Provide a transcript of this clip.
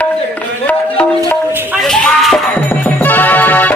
முகத்துல.